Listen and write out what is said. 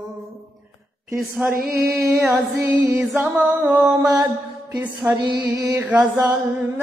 پسری عزیزم آمد، پسری غزل.